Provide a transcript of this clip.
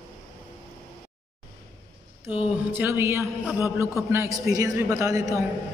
तो चलो भैया, अब आप लोग को अपना एक्सपीरियंस भी बता देता हूँ।